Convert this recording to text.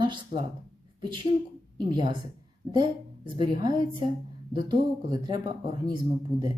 Наш склад, в печінку і м'язи, де зберігається до того, коли треба організму буде.